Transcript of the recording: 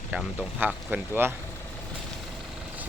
จำต้องพักเพิ่นตัว